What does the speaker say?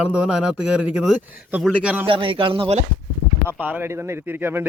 തോന്നുന്നു അതിനകത്ത് കയറിയിരിക്കുന്നത്. അപ്പോൾ പുള്ളിക്കാരൻ നമുക്ക് ഈ കാണുന്ന പോലെ ആ പാറയടി തന്നെ ഇരുത്തിയിരിക്കാൻ വേണ്ടി.